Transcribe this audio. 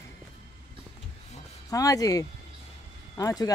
강아지. 아, 저기.